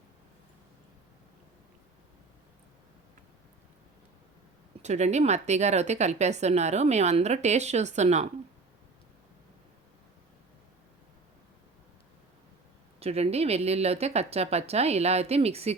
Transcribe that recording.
చూడండి, మా అత్తయ్య గారు అయితే కలిపేస్తున్నారు. మేమందరూ టేస్ట్ చూస్తున్నాం. చూడండి, వెల్లుల్లి అయితే కచ్చా పచ్చా ఇలా అయితే మిక్సీ.